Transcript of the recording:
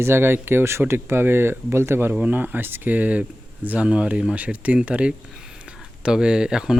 এই জায়গায় কেউ সঠিকভাবে বলতে পারবো না আজকে জানুয়ারি মাসের 3 তারিখ, তবে এখন।